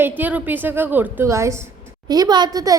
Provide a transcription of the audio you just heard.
80 റുപ്പീസൊക്കെ കൊടുത്തു ഗായ്സ്. ഈ ഭാഗത്ത്.